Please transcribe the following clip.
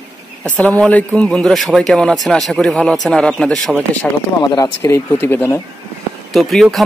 আসসালামু আলাইকুম বন্ধুরা, সবাই কেমন আছেন? আশা করি ভালো আছেন। আর আপনাদের সবাইকে স্বাগতম আমাদের আজকের এই প্রতিবেদনে। তো প্রিয়।